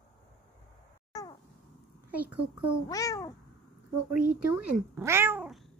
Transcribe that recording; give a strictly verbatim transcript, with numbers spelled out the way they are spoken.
Hi, Coco. What were you doing?